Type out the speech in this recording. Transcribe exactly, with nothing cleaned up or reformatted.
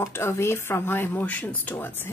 Walked away from her emotions towards him.